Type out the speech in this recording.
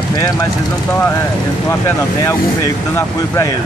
Pé, mas eles não estão a pé não, tem algum veículo dando apoio para eles.